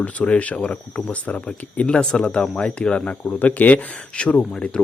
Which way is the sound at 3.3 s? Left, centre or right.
Left.